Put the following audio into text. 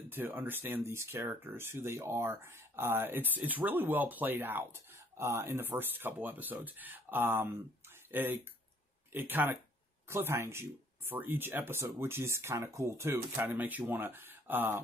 To understand these characters, who they are. It's really well played out in the first couple episodes. It kind of cliffhangs you for each episode, which is kind of cool too. It kind of makes you want to